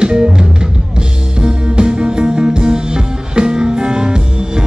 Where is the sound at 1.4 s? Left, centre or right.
Right.